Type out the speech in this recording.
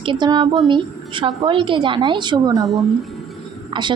আজকে তো নবমী, সকলকে জানাই শুভ নবমী। আশা।